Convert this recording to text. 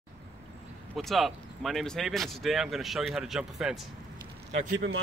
What's up? My name is Haven, and today I'm going to show you how to jump a fence. Now keep in mind